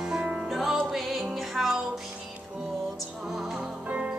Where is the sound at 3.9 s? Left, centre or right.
Right.